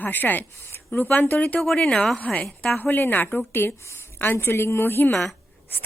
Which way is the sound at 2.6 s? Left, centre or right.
Centre.